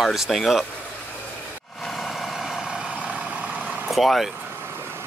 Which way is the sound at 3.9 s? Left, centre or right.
Centre.